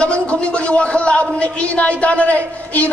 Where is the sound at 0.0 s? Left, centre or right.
Centre.